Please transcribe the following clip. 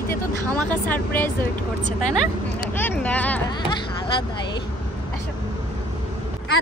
তো ধামাকা surprise wait করছে, তাই না? না, আলাদাই।